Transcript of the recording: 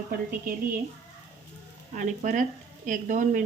पलटी केली आहे आणि परत 1-2 मिनिट.